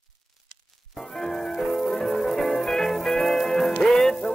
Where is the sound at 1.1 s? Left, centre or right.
Centre.